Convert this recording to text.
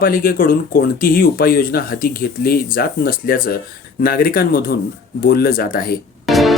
महापालिकेकडून कोणतीही उपाययोजना हाती घेतली जात नसल्याचं नागरिकांमधून बोललं जात आहे.